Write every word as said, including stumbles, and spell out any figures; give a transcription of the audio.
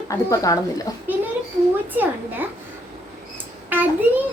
അതിപ്പോൾ കാണുന്നില്ല. പിന്നെ ഒരു പൂച്ചയുണ്ട്. അതിന്.